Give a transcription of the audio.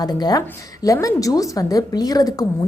அதுங்க. Lemon juice வந்து பிழியறதுக்கு.